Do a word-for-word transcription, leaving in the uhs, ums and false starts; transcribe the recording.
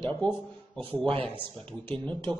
Up of, of wires, but we cannot talk.